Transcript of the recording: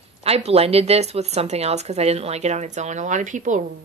I blended this with something else because I didn't like it on its own. A lot of people